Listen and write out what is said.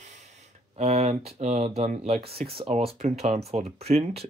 And then like 6 hours print time for the print.